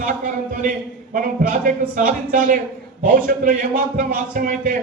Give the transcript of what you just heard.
సహకారంతో మనం ప్రాజెక్టు సాధించాలి. భవిష్యత్తులో ఏమాత్రం ఆలస్యం అయితే.